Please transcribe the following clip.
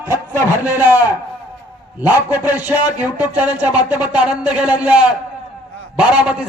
खच्च भरलेला. लाखो प्रेक्षक युट्यूब चॅनलच्या माध्यमातून आनंद घ्यायला लागल्या. बारामती.